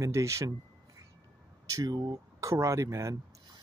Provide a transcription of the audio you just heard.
Recommendation to Karate Man.